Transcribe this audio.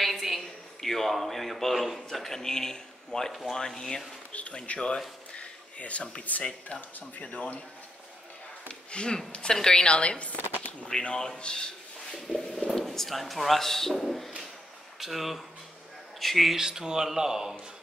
Amazing. You are having a bottle of Zaccagnini white wine here, just to enjoy. Here's some pizzetta, some fiadoni. Some green olives. Some green olives. It's time for us to cheers to our love.